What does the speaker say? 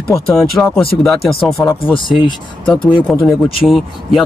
Importante, lá eu consigo dar atenção, falar com vocês, tanto eu quanto o Negotim e a